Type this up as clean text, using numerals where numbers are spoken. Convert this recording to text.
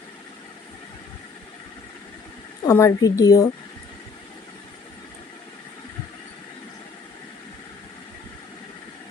আমার ভিডিও।